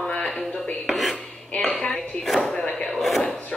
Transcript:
Angel Baby, and it kind of cheeks because I like it a little bit stronger.